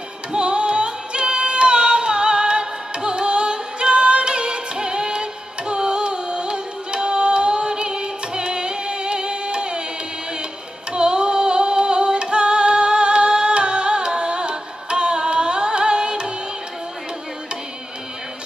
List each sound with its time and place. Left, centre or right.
0.3 s singing: right
10.9 s music: right